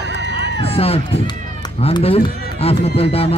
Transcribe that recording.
Shirt हान्दै आफ्नो पल्टामा।